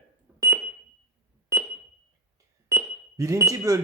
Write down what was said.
Birinci bölge.